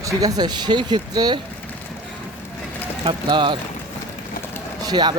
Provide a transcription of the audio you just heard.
ঠিক আছে, সেই ক্ষেত্রে আপনার সে।